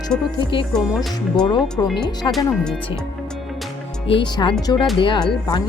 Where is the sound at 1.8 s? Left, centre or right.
Centre.